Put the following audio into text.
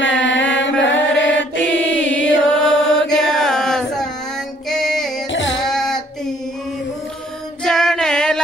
में भर्ती हो गया। संग के साथी बूझण।